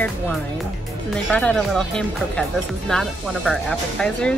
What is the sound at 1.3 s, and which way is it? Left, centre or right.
Speech, centre.